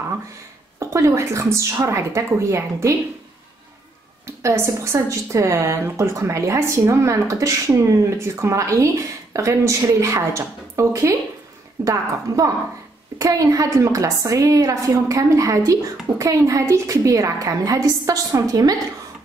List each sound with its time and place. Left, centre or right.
0.7 s speech: right
4.4 s a woman's voice: right